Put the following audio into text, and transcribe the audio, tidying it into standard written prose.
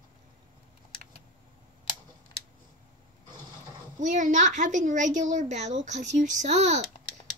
We are not having regular battle because you suck.